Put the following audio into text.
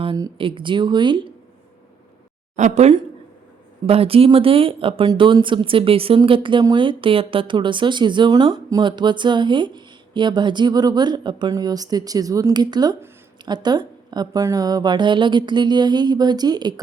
छान एकजीव होईल. आपण भाजीमध्ये 2 चमचे बेसन घातल्यामुळे ते आता थोडंसं शिजवणं महत्त्वाचं आहे. या भाजीबरोबर आपण व्यवस्थित शिजवून घेतलं. आता आपण वाढायला घेतलेली आहे ही भाजी. एका.